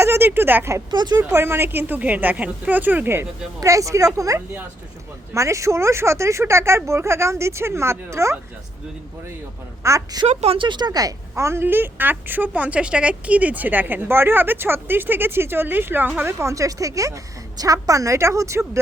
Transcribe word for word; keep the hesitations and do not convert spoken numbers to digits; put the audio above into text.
যদি একটু দেখায়, প্রচুর পরিমাণে কিন্তু ঘের দেখেন, প্রচুর ঘের। প্রাইস কি রকমের? মানে ষোলো সতেরোশো টাকার বোরখা গাউন দিচ্ছেন মাত্র দুই দিন পরে এই অফার। আটশো পঞ্চাশ টাকায়, অনলি আটশো পঞ্চাশ টাকায়। কি দিচ্ছে দেখেন, বডি হবে ছত্রিশ থেকে ছিচল্লিশ, লং হবে পঞ্চাশ থেকে ছাপ্পান্ন। এটা হচ্ছে।